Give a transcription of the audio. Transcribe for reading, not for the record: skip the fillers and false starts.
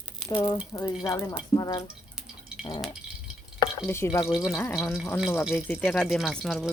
তো ওই জালে মাছ মারার বেশিরভাগ হইব না, এখন অন্যভাবে যে টেরা দিয়ে মাছ মারবো।